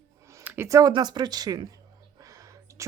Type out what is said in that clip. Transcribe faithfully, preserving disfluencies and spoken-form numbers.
І це одна з причин.